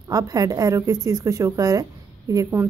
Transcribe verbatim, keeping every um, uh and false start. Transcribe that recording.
Up head arrow किस चीज़ को show कर रहा है, ये कौन।